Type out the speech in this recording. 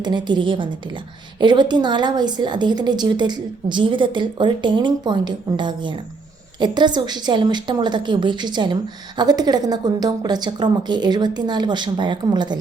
തിരികെ വന്നിട്ടില്ല. 74-ാം വയസ്സിൽ അദ്ദേഹത്തിന്റെ ജീവിതത്തിൽ ഒരു ടേണിംഗ് പോയിന്റ് ഉണ്ടാകുകയാണ്. എത്ര സൂക്ഷിച്ചാലും ഇഷ്ടമുള്ളതൊക്കെ ഉപേക്ഷിച്ചാലും അകത്ത് കിടക്കുന്ന കുന്തവും കുടച്ചക്രവുമൊക്കെ 74 വർഷം പഴക്കമുള്ളതല്ലേ.